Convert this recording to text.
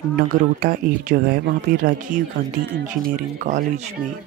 नगरोटा एक जगह है, वहाँ पे राजीव गांधी इंजीनियरिंग कॉलेज में।